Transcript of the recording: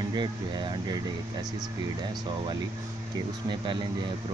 100 जो है, 100 एक ऐसी स्पीड है 100 वाली कि उसमें पहले जो है।